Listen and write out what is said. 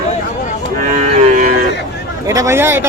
এটা ভাইয়া, এটা।